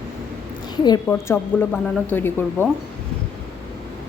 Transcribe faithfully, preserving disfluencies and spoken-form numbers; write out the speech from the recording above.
এরপর চপগুলো বানানো তৈরি করব।